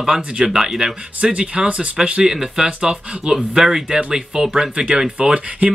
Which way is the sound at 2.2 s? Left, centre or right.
Centre.